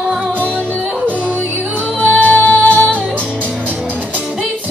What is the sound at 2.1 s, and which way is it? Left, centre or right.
Music, left.